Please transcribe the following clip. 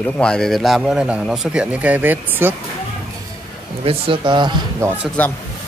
Nước ngoài về Việt Nam nữa nên là nó xuất hiện những cái vết xước, những vết xước nhỏ, xước răm.